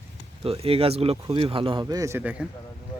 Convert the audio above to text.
তো এই গাছগুলো খুবই ভালো হবে। এই যে দেখেন।